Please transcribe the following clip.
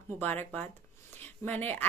मुबारकबाद। मैंने।